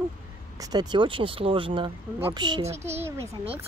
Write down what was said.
Кстати, очень сложно вообще. Ключики, вы заметили?